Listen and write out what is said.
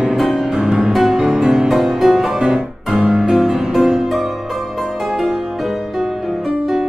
(no speech)